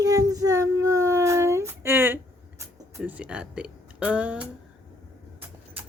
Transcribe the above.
Handsome boy. Eh. Si ate. Oh.